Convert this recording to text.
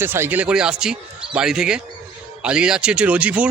সাইকেলে করে আসছি বাড়ি থেকে। আজকে যাচ্ছি হচ্ছে রোজিপুর।